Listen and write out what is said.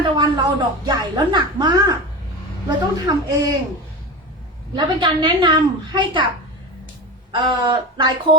ตะวันเราดอกใหญ่แล้วหนักมาก เราต้องทำเอง แล้วเป็นการแนะนำให้กับ หลายคน